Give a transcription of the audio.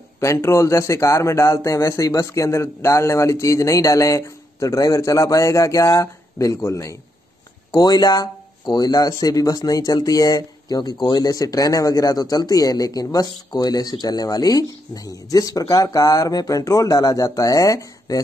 Petrol जैसे car में डालते हैं वैसे ही बस के अंदर डालने वाली चीज नहीं डालें तो ड्राइवर चला पाएगा क्या? बिल्कुल नहीं। कोयला, कोयला से भी बस नहीं चलती है, क्योंकि कोयले से ट्रेनें वगैरह तो चलती है लेकिन बस कोयले से चलने वाली नहीं है। जिस प्रकार कार में पेट्रोल डाला जाता है।